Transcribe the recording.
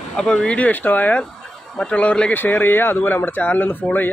അപ്പോൾ വീഡിയോ ഇഷ്ടമായാൽ മറ്റുള്ളവരിലേക്ക് ഷെയർ ചെയ്യുക, അതുപോലെ നമ്മുടെ ചാനലൊന്ന് ഫോളോ ചെയ്യുക.